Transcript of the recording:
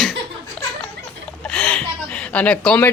અને કોમેન્ટ.